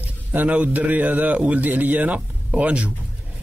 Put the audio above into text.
أنا والدري هذا ولدي عليا أنا وغنجو.